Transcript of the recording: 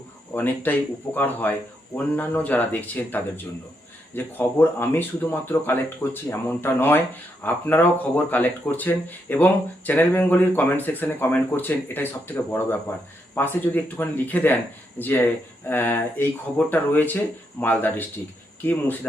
অনেকটাই উপকার হয় অন্যান্য যারা দেখছেন তাদের জন্য। যে খবর আমি শুধুমাত্র কালেক্ট করছি এমনটা নয়, আপনারাও খবর কালেক্ট করছেন এবং চ্যানেল বেঙ্গলির কমেন্ট সেকশানে কমেন্ট করছেন, এটাই সবথেকে বড় ব্যাপার। পাশে যদি একটুখানি লিখে দেন যে এই খবরটা রয়েছে মালদা ডিস্ট্রিক্ট কি মুর্শিদাবাদ।